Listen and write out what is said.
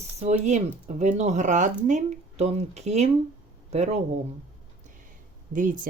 Своїм виноградним тонким пирогом. Дивіться.